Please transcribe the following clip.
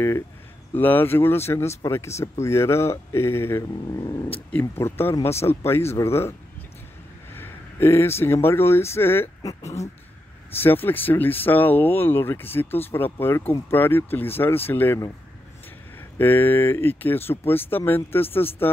Las regulaciones para que se pudiera importar más al país, ¿verdad? Sin embargo, dice, se ha flexibilizado los requisitos para poder comprar y utilizar el xileno. Y que supuestamente esta está